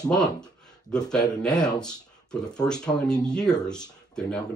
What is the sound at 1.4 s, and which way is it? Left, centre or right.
Speech, centre.